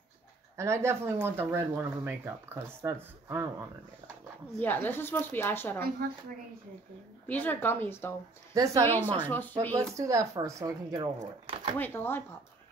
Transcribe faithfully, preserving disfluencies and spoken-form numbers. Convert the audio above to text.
And I definitely want the red one of the makeup, because that's, I don't want any of that. Yeah, this is supposed to be eyeshadow. And plus, what is it? These are gummies, though. This I don't mind. But be... let's do that first so I can get over it. Wait, the lollipop.